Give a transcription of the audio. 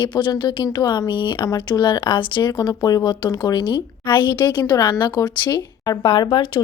এ পর্যন্ত কিন্তু আমি আমার চুলার আঁচের কোনো পরিবর্তন করিনি, হাই হিটেই কিন্তু রান্না করছি। আর বারবার।